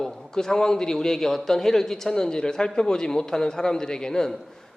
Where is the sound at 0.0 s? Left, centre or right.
Centre.